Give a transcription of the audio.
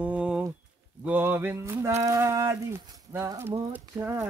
గోవిందాది నామోచ్చ.